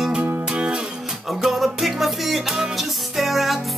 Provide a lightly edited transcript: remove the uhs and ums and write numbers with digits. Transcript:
I'm gonna pick my feet up, just stare at the